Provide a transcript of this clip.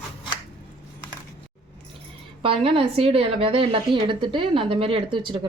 பாருங்கள், நான் சீடு எல்லாம் விதை எல்லாத்தையும் எடுத்துகிட்டு நான் இந்த மாதிரி எடுத்து வச்சுருக்கிறேன்.